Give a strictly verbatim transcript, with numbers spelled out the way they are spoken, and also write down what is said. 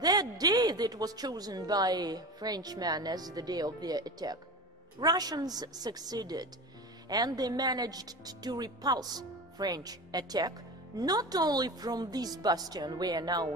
That day that was chosen by Frenchmen as the day of their attack, Russians succeeded, and they managed to repulse French attack not only from this bastion where now.